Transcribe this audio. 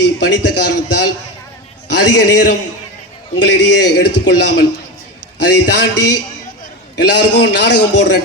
பணித்த காரணத்தால் அதிக நேரம் உங்களிடையே எடுத்துக்கொள்ளாமல், அதை தாண்டி எல்லாருக்கும் நாடகம் போடுற.